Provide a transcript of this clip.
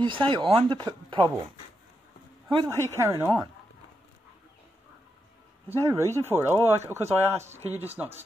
You say I'm the problem. Who the way you carrying on? There's no reason for it. Oh, because I asked, can you just not